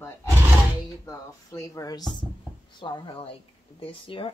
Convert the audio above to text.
But I buy the flavors from her like this year.